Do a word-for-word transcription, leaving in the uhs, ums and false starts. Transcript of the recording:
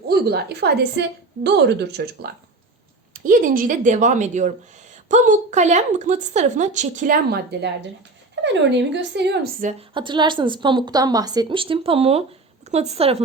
Uygular ifadesi doğrudur çocuklar. Yedinci ile devam ediyorum. Pamuk, kalem mıknatıs tarafından çekilen maddelerdir. Hemen örneğimi gösteriyorum size. Hatırlarsanız pamuktan bahsetmiştim. Pamuğu mıknatıs tarafından